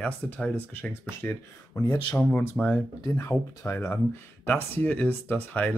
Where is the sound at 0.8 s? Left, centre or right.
Left.